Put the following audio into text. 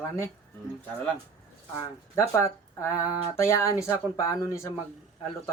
Lang ni. Sana lang. Dapat tayaan ni sa kung paano ni sa maglutas.